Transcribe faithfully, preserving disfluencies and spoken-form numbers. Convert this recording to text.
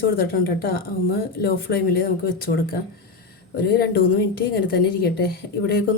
കൊടുത്തിട്ടുണ്ട് കേട്ടോ. ഒന്ന് ലോ ഫ്ലെയിമിൽ നമുക്ക് വെച്ച് കൊടുക്കാം. ഒരു രണ്ട് മൂന്ന് മിനിറ്റ് ഇങ്ങനെ തന്നെ ഇരിക്കട്ടെ. ഇവിടേക്കൊന്ന്.